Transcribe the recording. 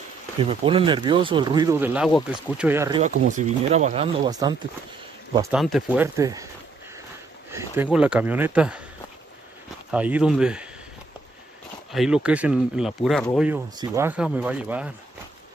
Y me pone nervioso el ruido del agua que escucho allá arriba, como si viniera bajando bastante, bastante fuerte. Tengo la camioneta ahí donde, ahí lo que es en la pura arroyo. Si baja me va a llevar.